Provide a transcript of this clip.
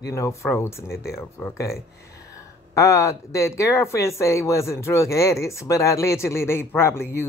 You know, frozen to death, okay? That girlfriend said he wasn't drug addicts, but allegedly they probably used.